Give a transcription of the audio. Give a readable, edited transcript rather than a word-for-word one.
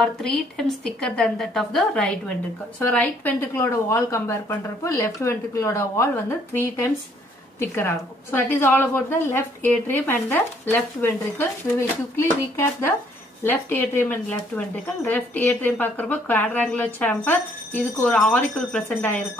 Are three times thicker than that of the right ventricle. So right ventricle ஓட wall compare பண்றப்போ left ventricle ஓட wall வந்து three times thicker இருக்கும். So that is all about the left atrium and the left ventricle. We will quickly recap the left atrium and left ventricle. Left atrium பார்க்கறப்ப quadrangular chamber, இதுக்கு ஒரு auricle present ஆயிருக்கும்.